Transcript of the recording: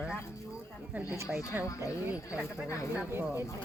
ท่านไปทางไกลไข่ทงให้มีพร้อม